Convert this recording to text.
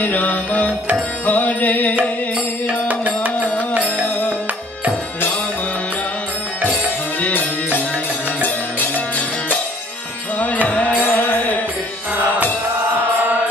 Rama, Hare Rama, Rama Rama, Hare Hare. Hare Krishna.